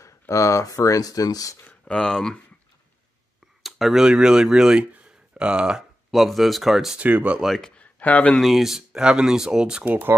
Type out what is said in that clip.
For instance, I really, really, really love those cards too. But like having these old school